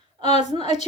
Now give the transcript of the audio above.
Ağzını aç.